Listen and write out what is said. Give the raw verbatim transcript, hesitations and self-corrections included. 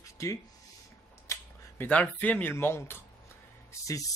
Expliqué. Mais dans le film, il le montre. C'est.